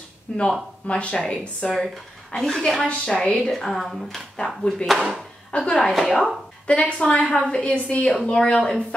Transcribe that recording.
Not my shade. So I need to get my shade. That would be a good idea. The next one I have is the L'Oreal.